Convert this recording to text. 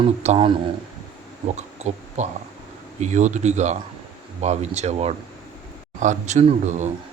తాను ఒక గొప్ప యోధుడిగా భావించేవాడు. అర్జునుడు.